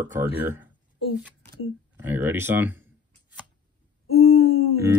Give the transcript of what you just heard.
Card here. Ooh. Are you ready, son? Ooh.